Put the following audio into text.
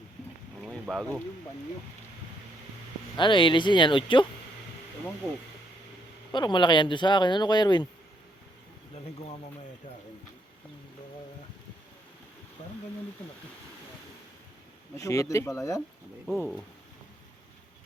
Ano yung bago? Yung banyo. Ano, ilisin yan? 8? Ewan ko. Parang malaki yan doon sa akin. Ano kay Erwin? Dalhin ko nga mamaya sa akin. Baka, parang ganyan ito laki. May sukat din pala yan? Oo.